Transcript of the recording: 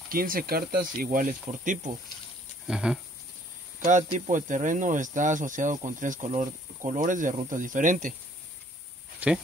15 cartas iguales por tipo. Ajá. Cada tipo de terreno está asociado con tres colores de ruta diferente. ¿Sí?